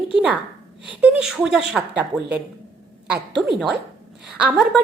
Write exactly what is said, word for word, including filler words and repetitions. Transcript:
কিনা, তিনি সোজা সাপটা বললেন, একদমই নয়, আমার বাড়ি।